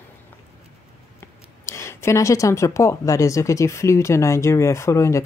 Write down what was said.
Financial Times report that the executive flew to Nigeria following the